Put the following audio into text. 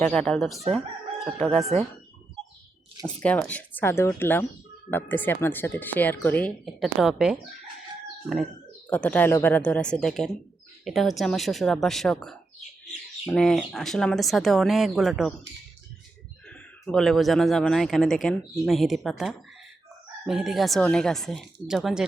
কাঁঠাল ধরছে ছোট্ট গাছে। আজকে ছাদে উঠলাম, ভাবতেছি আপনাদের সাথে শেয়ার করি। একটা টপে মানে কতটা অ্যালোভেরা ধরেছে দেখেন। এটা হচ্ছে আমার শ্বশুর আব্বার শখ। মানে আসলে আমাদের ছাদে অনেকগুলো টপ, বলে বোঝানো যাবে না। এখানে দেখেন মেহেদি পাতা, মেহেদি গাছও অনেক আছে। যখন যে